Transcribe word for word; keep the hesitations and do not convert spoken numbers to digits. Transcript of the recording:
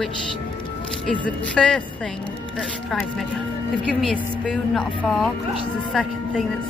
Which is the first thing that surprised me. They've given me a spoon, not a fork, which is the second thing that